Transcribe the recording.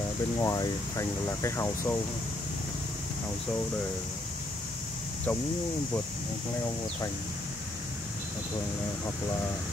Bên ngoài thành là cái hào sâu, hào sâu để chống vượt leo vào thành, thường hoặc là.